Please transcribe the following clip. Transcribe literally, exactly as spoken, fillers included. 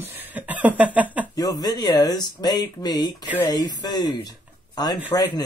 Your videos make me crave food. I'm pregnant.